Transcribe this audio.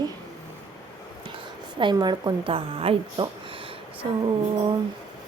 Fry ಮಾಡ್ಕೊತಾ ಇತ್ತು. So.